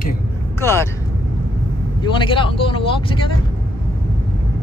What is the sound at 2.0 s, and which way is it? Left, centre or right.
Speech, centre.